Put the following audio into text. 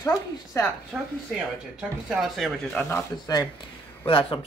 Turkey salad sandwiches are not the same without some.